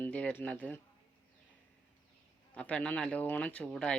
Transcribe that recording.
വരുന്നത്. അപ്പോൾ എണ്ണ നല്ലോണം ചൂടായി.